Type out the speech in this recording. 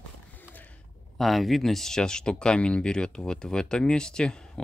Видно сейчас, что камень берет вот в этом месте.